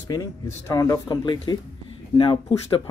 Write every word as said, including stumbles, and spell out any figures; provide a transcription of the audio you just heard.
Spinning, it's turned off completely. Now push the